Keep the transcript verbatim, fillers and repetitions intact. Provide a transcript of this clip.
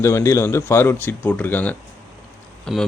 இந்த வண்டியில் வந்து ஃபார்வர்ட் சீட் போட்டிருக்காங்க. நம்ம.